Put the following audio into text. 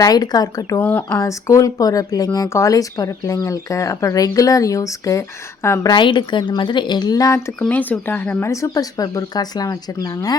ப்ரைடுக்காக இருக்கட்டும், ஸ்கூல் போகிற பிள்ளைங்க, காலேஜ் போகிற பிள்ளைங்களுக்கு, அப்புறம் ரெகுலர் யூஸ்க்கு, ப்ரைடுக்கு, இந்த மாதிரி எல்லாத்துக்குமே சூட் ஆகிற மாதிரி சூப்பர் சூப்பர் புர்காஸ்லாம் வச்சுருந்தாங்க.